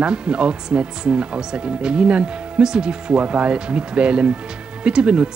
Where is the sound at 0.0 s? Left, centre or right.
Centre.